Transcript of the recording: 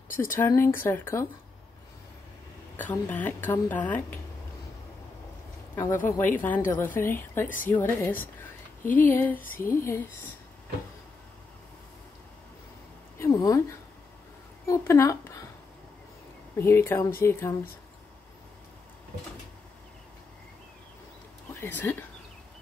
To the turning circle. Come back, come back. I love a white van delivery. Let's see what it is. Here he is, here he is. Come on. Open up. Here he comes, here he comes. What is it?